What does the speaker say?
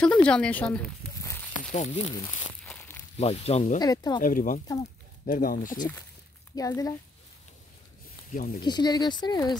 Açıldı mı canlı yayın şu anda? Evet. Şimdi tamam değil mi benim? Live, canlı. Evet, tamam. Everyone. Tamam. Nerede anlaşılıyor? Açık. Geldiler. Bir anda geldi. Kişileri gösteriyor.